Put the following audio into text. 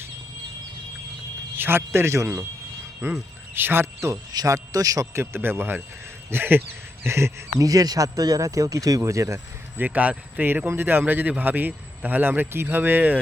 স্বার্থের জন্য। স্বার্থ স্বার্থ সংক্ষিপ্ত ব্যবহার, নিজের স্বার্থ যারা কেউ কিছুই বোঝে না যে কার। তো এরকম যদি আমরা যদি ভাবি, তাহলে আমরা কীভাবে